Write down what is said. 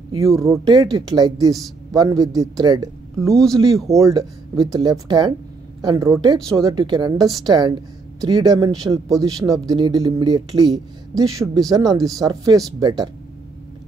You rotate it like this, one with the thread, loosely hold with left hand and rotate so that you can understand three-dimensional position of the needle immediately. This should be done on the surface better.